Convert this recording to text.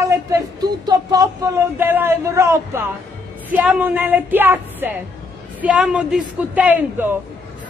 Per tutto popolo della Europa. Siamo nelle piazze, stiamo discutendo.